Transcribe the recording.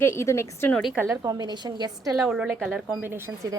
ಇದು ನೆಕ್ಸ್ಟ್ ನೋಡಿ, colour combination ಎಷ್ಟೆಲ್ಲ ಒಳ್ಳೊಳ್ಳೆ ಕಲರ್ ಕಾಂಬಿನೇಷನ್ಸ್ ಇದೆ.